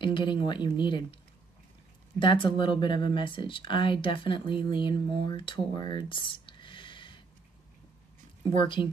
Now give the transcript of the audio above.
And getting what you needed. That's a little bit of a message. I definitely lean more towards working.